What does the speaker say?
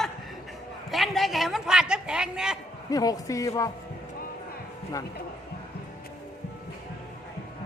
แผงได้แก่มันผ่านจะแผงเนี่ย นี่64ป่ะ นั่น